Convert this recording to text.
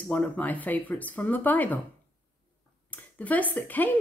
One of my favorites from the Bible. The verse that came